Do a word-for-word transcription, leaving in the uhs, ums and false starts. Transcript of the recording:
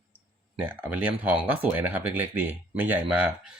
เนี่ยเอาไปเลี่ยมทองก็สวยนะครับ เล็กๆดี ไม่ใหญ่มาก